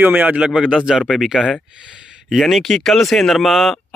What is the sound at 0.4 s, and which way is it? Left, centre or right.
Speech, right.